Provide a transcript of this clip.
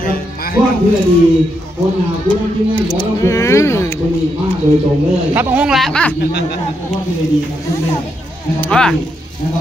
พรพิรดี หัวหน้าผู้นำทีมงานหมอลำเพลิน วันนี้มาโดยตรงเลย ตำบักหุ่งละมา จริงๆแล้วการพรพิรดีครับคุณแม่นะครับ นะครับ